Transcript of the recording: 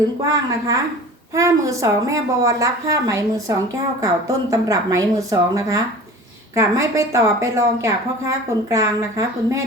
ถึงกว้างนะคะ ผ้ามือสองแม่บวรรักผ้าไหมมือสองเจ้าเก่าต้นตำรับไหมมือสองนะคะ ค่ะไม่ไปต่อไปลองจากพ่อค้าคนกลางนะคะ คุณแม่